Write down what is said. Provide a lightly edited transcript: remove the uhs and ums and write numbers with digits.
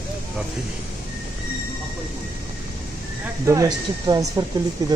काफ़ी। Domestic transfer के लिए किधर?